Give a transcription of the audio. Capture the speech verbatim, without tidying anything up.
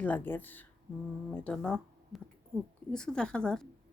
লাগের। এটা ন কিছু দেখা যায়।